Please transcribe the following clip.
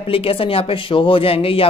Application यहाँ पे show हो जाएंगे। ये।